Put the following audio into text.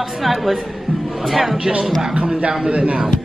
Last night was terrible. I'm just about coming down with it now.